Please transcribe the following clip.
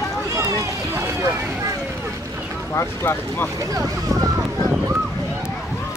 First class ma.